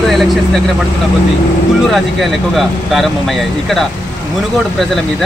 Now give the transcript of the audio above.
Elections దగ్గర పడుతున్న కొద్దీ కుళ్ళు రాజకీయాలు ఎక్కువగా ప్రారంభమయ్యాయి. ఇక్కడ మునుగోడు ప్రజల మీద.